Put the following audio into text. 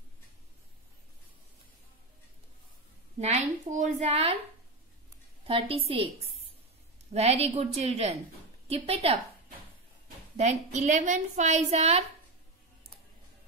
9 fours are 36. Very good, children. Keep it up. Then 11 fives are